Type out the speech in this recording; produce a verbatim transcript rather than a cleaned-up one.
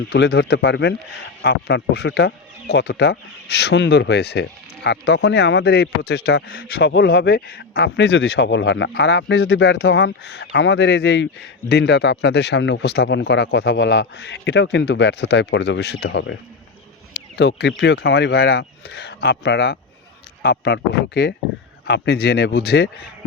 তুলে ধরতে পারবেন আপনার পশুটা কতটা সুন্দর হয়েছে। আর তখনই আমাদের এই প্রচেষ্টা সফল হবে, আপনি যদি সফল হন। আর আপনি যদি ব্যর্থ হন, আমাদের এই যে দিনটাতে আপনাদের সামনে উপস্থাপন করা, কথা বলা, এটাও কিন্তু ব্যর্থতায় পর্যবেসিত হবে। তো প্রিয় খামারি ভাইরা, আপনারা আপনার পশুকে আপনি জেনে বুঝে।